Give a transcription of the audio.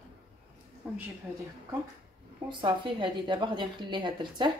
ونجيب هذه هكا وصافي. هذه دابا غادي نخليها ترتاح.